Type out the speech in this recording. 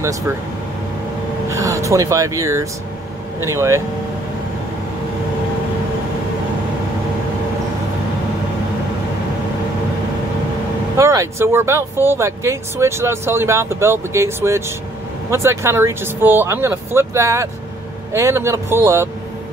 This for 25 years. Anyway. All right, so we're about full. That gate switch that I was telling you about, the belt, the gate switch. Once that kind of reaches full, I'm gonna flip that and I'm gonna pull up.